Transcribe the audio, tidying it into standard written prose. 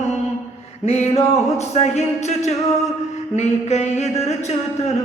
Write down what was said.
నీలో ఉత్సహించుచు నీకై ఎదురు చూతును.